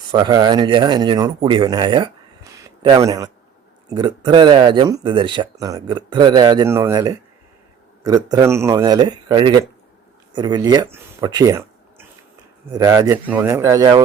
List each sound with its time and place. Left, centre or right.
0.1 s speech: centre